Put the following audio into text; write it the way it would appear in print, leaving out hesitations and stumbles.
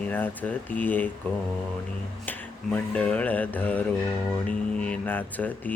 नाचती कोणी, मंडळ धरोणी नाचती.